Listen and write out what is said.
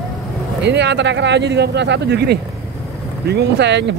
Ini antara Kranji dengan Purna 1 jadi gini. Bingung saya nyebut.